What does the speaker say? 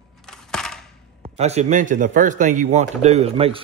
I should mention the first thing you want to do is make